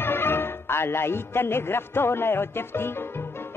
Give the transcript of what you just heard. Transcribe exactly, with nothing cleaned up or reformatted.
Αλλά ήτανε γραφτό να ερωτευτεί.